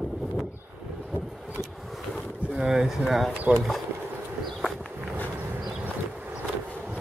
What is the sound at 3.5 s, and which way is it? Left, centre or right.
Speech, centre.